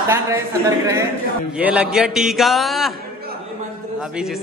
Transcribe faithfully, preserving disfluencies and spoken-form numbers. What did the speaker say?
सावधान रहे, सतर्क रहे। ये लग गया टीका अभी जिस।